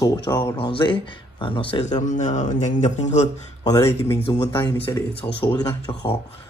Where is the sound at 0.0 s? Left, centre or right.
Centre.